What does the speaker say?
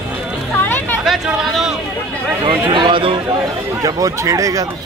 अबे छुड़वा दो। क्यों छुड़वा दो? जब वो छेड़ेगा तो।